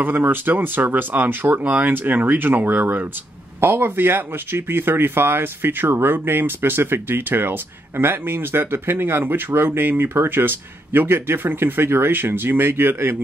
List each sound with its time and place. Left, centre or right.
0.0 s speech: right